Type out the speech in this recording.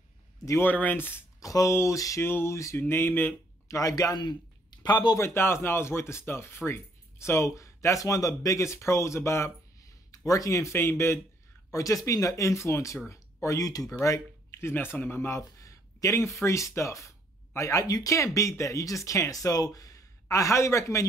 Deodorants, clothes, shoes, you name it. I've gotten probably over $1,000 worth of stuff free. So that's one of the biggest pros about working in FameBit or just being an influencer or YouTuber, right? Excuse me, that's something in my mouth. Getting free stuff. Like, you can't beat that. You just can't. So I highly recommend.